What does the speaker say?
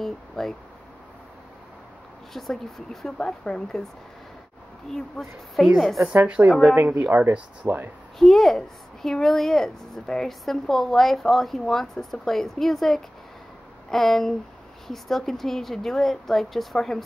Like, it's just like you feel bad for him because he was famous. He's essentially living the artist's life. He is. He really is. It's a very simple life. All he wants is to play his music, and he still continued to do it, like, just for himself.